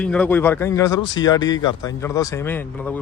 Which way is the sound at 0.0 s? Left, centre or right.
Centre.